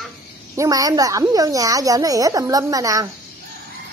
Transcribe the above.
Nhưng mà em đòi ẩm vô nhà giờ nó ỉa tùm lum mà nè.